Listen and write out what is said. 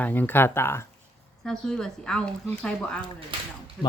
ยังคาตา สาวซุยว่าสิเอา สงสัยบ่เอาเลยพี่น้อง เพิ่น